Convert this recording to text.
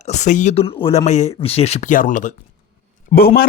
സയ്യിദുൽ ഉലമയെ വിശേഷിപ്പിക്കാറുള്ളത്.